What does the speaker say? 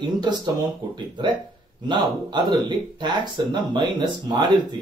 Interest amount ಕೊಟ್ಟಿದ್ರೆ ನಾವು ಅದರಲ್ಲಿ ಟ್ಯಾಕ್ಸ್ ಅನ್ನ ಮೈನಸ್ ಮಾಡಿರ್ತೀವಿ.